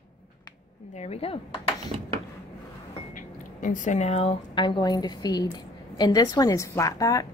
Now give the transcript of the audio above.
And there we go. And so now I'm going to feed, and this one is flat back.